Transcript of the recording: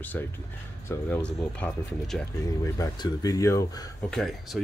Safety. So that was a little popping from the jacket. Anyway, back to the video. Okay, so.